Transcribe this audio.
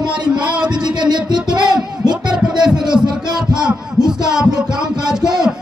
कुमारी मायावती जी के नेतृत्व में उत्तर प्रदेश में जो सरकार था उसका आप लोग कामकाज को।